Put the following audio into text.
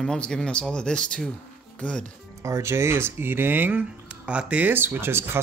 My mom's giving us all of this too. Good. RJ is eating atis, which is